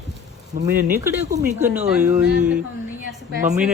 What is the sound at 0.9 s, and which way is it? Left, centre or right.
Speech, centre.